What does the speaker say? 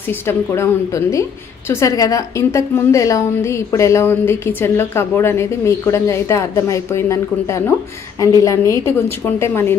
System కూడా ఉంటుంది. చూసారు కదా ఇంతకు ముందు ఎలా ఉంది, ఇప్పుడు ఎలా ఉంది కిచెన్లో కబోర్డ్ అనేది మీకు కూడా అయితే అర్థమైపోయింది అనుకుంటాను. అండ్ ఇలా నీట్గా ఉంచుకుంటే మన